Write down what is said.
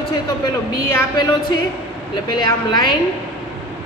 છે, તો પેલો બી આપેલો છે, એટલે પેલે આમ લાઈન.